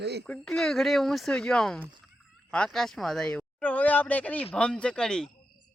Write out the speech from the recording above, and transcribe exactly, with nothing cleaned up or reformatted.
કેટલી ઘડી ઊંચું ગયો, આમ આકાશમાં જાય એવું. તો હવે આપણે કરી ભમ ચકડી.